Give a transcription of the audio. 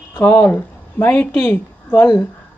கால் mighty வல்.